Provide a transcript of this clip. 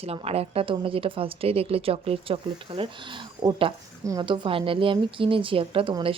আর একটা তোমরা যেটা ফার্স্টেই দেখলে chocolate chocolate colour, ওটা। তো ফাইনালি আমি কিনেছি একটা, তোমাদের।